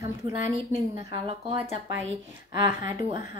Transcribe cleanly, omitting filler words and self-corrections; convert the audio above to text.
ทำธุระนิดนึงนะคะ แล้วก็จะไปหาดูอาหาร